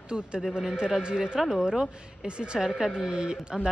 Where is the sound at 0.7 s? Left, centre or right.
Right.